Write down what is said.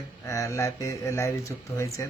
লাইভে যুক্ত হয়েছেন।